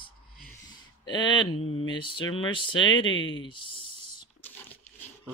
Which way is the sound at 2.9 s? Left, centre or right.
Left.